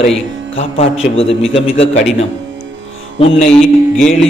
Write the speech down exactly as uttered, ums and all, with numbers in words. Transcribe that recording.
காப்பாற்றுவது மிக மிக கடினம். உன்னை கேலி.